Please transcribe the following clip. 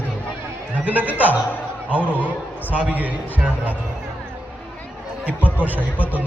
ನಗು ನಗುತ್ತಾ ಅವರು ಸಾವಿಗೆ ಶರಣರಾದರು. 20 ವರ್ಷ, 21.